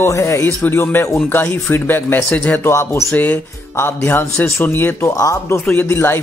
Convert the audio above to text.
है, इस वीडियो में उनका ही फीडबैक मैसेज है, तो आप उसे आप ध्यान से सुनिए। तो आप दोस्तों यदि लाइफ